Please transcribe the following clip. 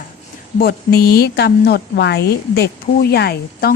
บทนี้กำหนดไว้เด็กผู้ใหญ่ต้อง